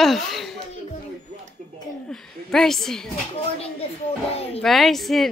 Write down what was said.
Bryson. Recording this whole day. Bryson.